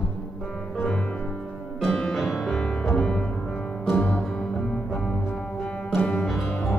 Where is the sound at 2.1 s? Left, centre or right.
Centre; by 4.5 s left.